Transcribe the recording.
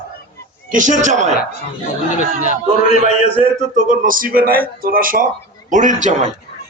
কিসের জামাই? তরুণী মাইয়া যেহেতু তোকে নসিবে নাই, তোরা সব বুড়ির জামাই।